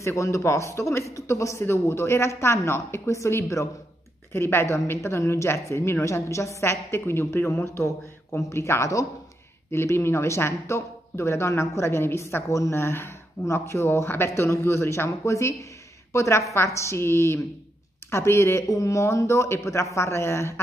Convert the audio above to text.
Secondo posto, come se tutto fosse dovuto. In realtà no, e questo libro, che ripeto è ambientato nel New Jersey del 1917, quindi un periodo molto complicato delle primi Novecento, dove la donna ancora viene vista con un occhio aperto e uno chiuso, diciamo così, potrà farci aprire un mondo e potrà far